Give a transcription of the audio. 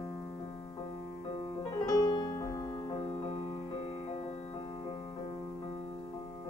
(no speech)